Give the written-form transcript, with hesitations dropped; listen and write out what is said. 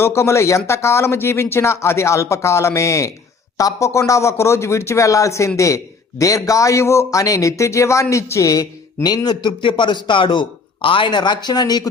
లోకములో ఎంతకాలము జీవించినా అది అల్పకాలమే. తప్పకుండా ఒకరోజు విడిచి వెళ్లాల్సిందే. దీర్ఘాయువు అనే నిత్య జీవాన్నిచ్చి నిన్ను తృప్తిపరుస్తాడు. ఆయన రక్షణ నీకు.